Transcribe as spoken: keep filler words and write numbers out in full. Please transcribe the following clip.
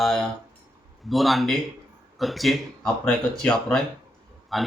दोन अंडे कच्चे हाफ फ्राय, कच्ची हाफ फ्राय. आणि.